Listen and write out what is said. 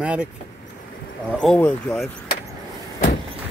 Automatic, all-wheel drive.